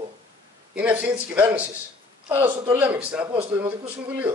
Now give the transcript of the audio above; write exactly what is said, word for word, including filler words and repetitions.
Είναι ευθύνη της κυβέρνησης. Άρα αυτό το λέμε και στην απόφαση του Δημοτικού Συμβουλίου.